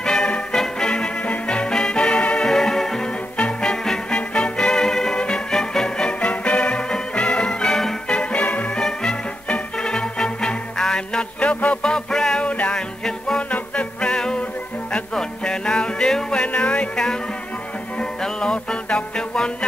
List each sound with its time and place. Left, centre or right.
0.0 s music: centre
2.4 s music: centre
3.3 s music: left
3.8 s music: centre
8.2 s music: left
8.7 s music: centre
12.4 s music: left
16.5 s music: left
18.2 s music: centre